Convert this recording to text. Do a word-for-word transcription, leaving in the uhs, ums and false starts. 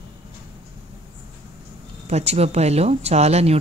పచ్చి బొప్పాయిలో చాలా న్యూ.